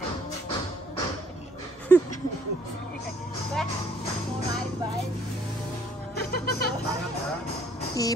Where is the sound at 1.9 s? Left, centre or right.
Centre.